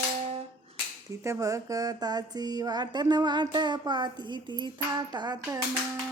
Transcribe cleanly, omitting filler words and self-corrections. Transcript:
तिथं भकताची वाटन वाट पाती ती थाटातन.